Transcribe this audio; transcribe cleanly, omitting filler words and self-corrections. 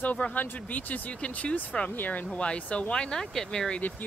Over 100 beaches you can choose from here in Hawaii, so why not get married if you